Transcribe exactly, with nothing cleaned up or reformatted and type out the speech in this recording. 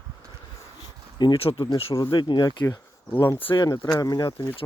І нічого тут не шурудить, ніякі ланци, не треба міняти нічого.